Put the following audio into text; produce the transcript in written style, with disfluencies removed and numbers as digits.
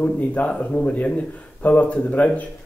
Don't need that, there's nobody in there. Power to the bridge.